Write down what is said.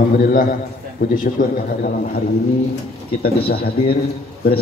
Alhamdulillah, puji syukur kehadiran malam hari ini kita bisa hadir.